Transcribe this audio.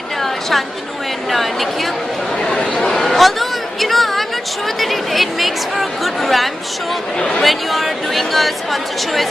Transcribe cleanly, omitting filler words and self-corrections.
Shantanu and Nikhil. Although, you know, I'm not sure that it makes for a good ramp show when you are doing a sponsored show as